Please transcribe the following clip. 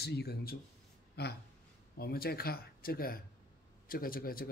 是一个人住啊。我们再看这个。